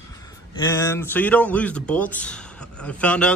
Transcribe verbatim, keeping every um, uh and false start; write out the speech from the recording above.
And so you don't lose the bolts, I found out.